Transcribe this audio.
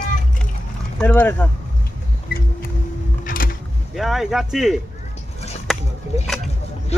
এরবারে খা। ভাই যাচ্ছি।